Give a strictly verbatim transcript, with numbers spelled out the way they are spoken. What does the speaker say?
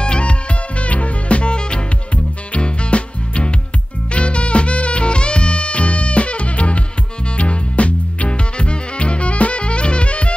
(no speech)